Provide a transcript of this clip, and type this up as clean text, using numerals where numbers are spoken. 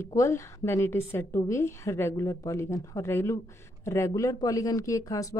Equal, then it is said to be regular polygon. और regular polygon की एक खास बात।